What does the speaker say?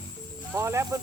พอแล้วเ